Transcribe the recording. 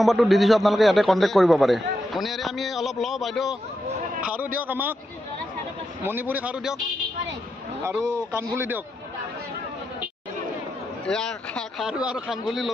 নম্বৰটো দি দিছোঁ, আপোনালোকে ইয়াতে কণ্টেক্ট কৰিব পাৰে। মণিহাৰী আমি অলপ লওঁ বাইদেউ, খাৰু দিয়ক আমাক, মণিপুৰী খাৰু দিয়ক আৰু কাণফুলি দিয়ক। এয়া খাৰু আৰু কাণফুলি।